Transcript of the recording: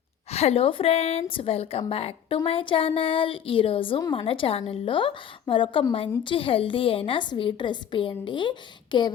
Hello friends, welcome back to my channel. ఈరోజు మన ఛానల్లో మరొక మంచి హెల్దీ అయిన స్వీట్ రెసిపీ అండి.